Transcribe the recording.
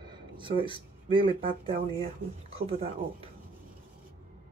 So it's really bad down here. Cover that up.